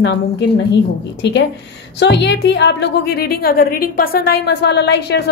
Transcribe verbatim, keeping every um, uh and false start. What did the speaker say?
नामुमकिन नहीं होगी, ठीक है। सो, ये थी आप लोगों की रीडिंग। अगर रीडिंग पसंद आई मसवाला लाइक शेयर।